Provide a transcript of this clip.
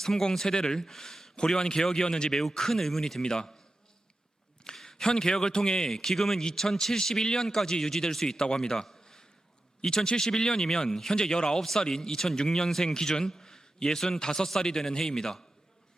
30 세대를 고려한 개혁이었는지 매우 큰 의문이 듭니다. 현 개혁을 통해 기금은 2071년까지 유지될 수 있다고 합니다. 2071년이면 현재 19살인 2006년생 기준 65살이 되는 해입니다.